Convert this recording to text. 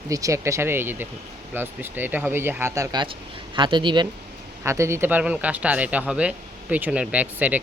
দিচ্ছি একটা শাড়ি। এই যে দেখুন ব্লাউজ পিসটা, এটা হবে যে হাতার কাজ, হাতে দিবেন, হাতে দিতে পারবেন কাজটা। আর এটা হবে পেছনের ব্যাক সাইডে।